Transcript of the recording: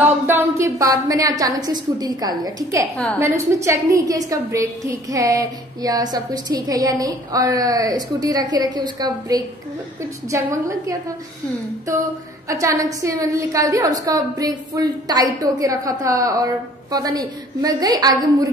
Lockdown के बाद मैंने अचानक से स्कूटी निकाल लिया, ठीक है। हाँ। मैंने उसमें चेक नहीं किया इसका ब्रेक ठीक है या सब कुछ ठीक है या नहीं, और स्कूटी रखे रखे उसका ब्रेक कुछ जंग वंग लग गया था। तो अचानक से मैंने निकाल दिया और उसका break full tight होके रखा था, और पता नहीं मैं गई आगे मुर्गी।